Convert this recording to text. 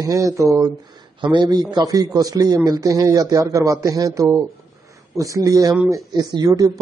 हैं तो हमें भी काफ़ी कॉस्टली ये मिलते हैं या तैयार करवाते हैं, तो उसलिए हम इस यूट्यूब।